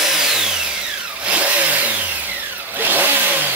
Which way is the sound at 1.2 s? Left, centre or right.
Right.